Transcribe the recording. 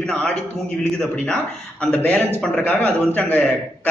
ஆடி தூங்கி விழுகுது அப்படின்னா அந்த பேலன்ஸ் பண்றதுக்காக அது வந்துட்டு அங்க.